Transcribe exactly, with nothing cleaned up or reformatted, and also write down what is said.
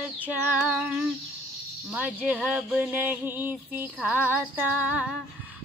अच्छा मजहब नहीं सिखाता।